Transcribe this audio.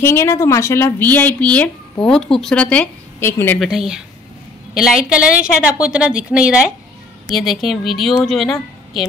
देखेंगे ना तो माशाल्लाह VIP है, बहुत खूबसूरत है। एक मिनट बैठाइए, ये लाइट कलर है, शायद आपको इतना दिख नहीं रहा है। ये देखें वीडियो जो है ना।